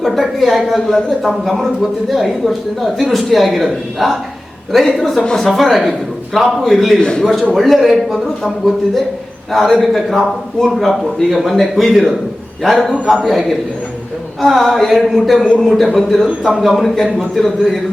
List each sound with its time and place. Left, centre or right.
0.0 s speech: centre
0.9 s speech: centre
2.0 s speech: centre
7.0 s a man's voice: left
7.5 s speech: centre